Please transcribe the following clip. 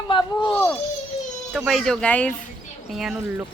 બાબુ. તો ભાઈ જો ગાઈસ, અહીંયાનું.